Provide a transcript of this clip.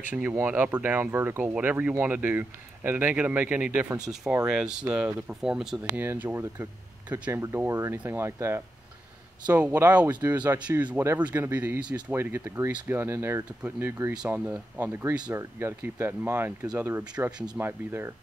You want, up or down, vertical, whatever you want to do, and it ain't going to make any difference as far as the performance of the hinge or the cook chamber door or anything like that. So what I always do is I choose whatever's going to be the easiest way to get the grease gun in there to put new grease on the grease zerk. You got to keep that in mind because other obstructions might be there.